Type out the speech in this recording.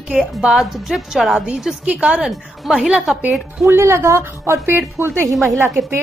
के बाद ड्रिप चढ़ा दी, जिसके कारण महिला का पेट फूलने लगा और पेट फूलते ही महिला के पेट।